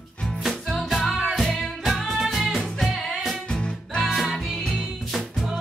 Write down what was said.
So darling, darling, stand by me.